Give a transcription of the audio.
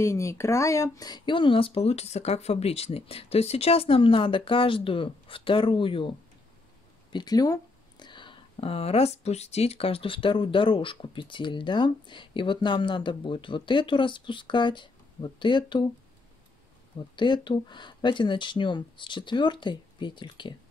Линии края, и он у нас получится как фабричный. То есть сейчас нам надо каждую вторую петлю распустить, каждую вторую дорожку петель, да. И вот нам надо будет вот эту распускать, вот эту, вот эту. Давайте начнем с четвертой петельки.